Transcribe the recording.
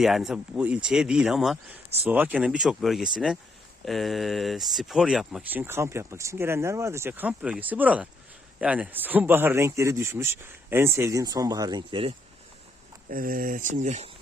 Yani tabii bu ilçeye değil ama Slovakya'nın birçok bölgesine spor yapmak için, kamp yapmak için gelenler vardır. İşte kamp bölgesi buralar. Yani sonbahar renkleri düşmüş. En sevdiğim sonbahar renkleri. Evet, şimdi.